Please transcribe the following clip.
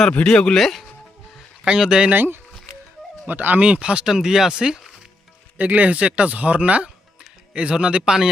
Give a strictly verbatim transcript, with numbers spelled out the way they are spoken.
ভিডিওগুলো কাইও দেয় নাই, বাট আমি ফার্স্ট টাইম দিয়ে আসি। এগুলো হচ্ছে একটা ঝর্ণা, এই ঝর্ণা দিয়ে পানি।